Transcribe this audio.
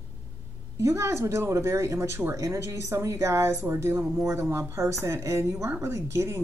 You guys were dealing with a very immature energy. Some of you guys were dealing with more than one person, and you weren't really getting